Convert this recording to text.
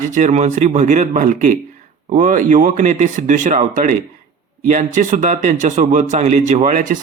Chairman Shri Bhagirath Bhalke व युवक नेते सिद्धेश्वर आवताडे यांचे सुद्धा त्यांच्यासोबत चांगले जिव्हाळ्याचे.